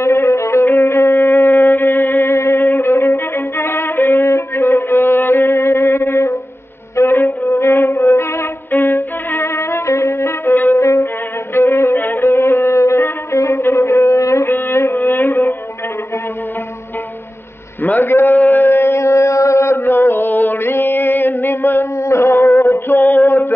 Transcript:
مەگەر ناڵینی من هاتۆتە.